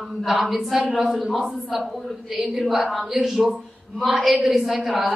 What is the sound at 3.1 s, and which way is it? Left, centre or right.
A woman's voice, centre.